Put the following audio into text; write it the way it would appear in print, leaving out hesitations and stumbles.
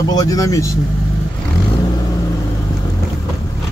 Было динамичнее.